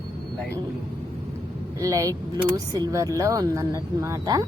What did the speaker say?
Light blue silver లో ఉందన్నమాట.